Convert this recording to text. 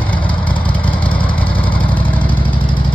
(no speech)